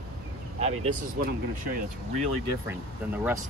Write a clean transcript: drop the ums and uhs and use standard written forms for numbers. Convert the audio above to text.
Abby, this is what I'm going to show you that's really different than the rest.